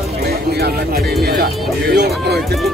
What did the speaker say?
Yo,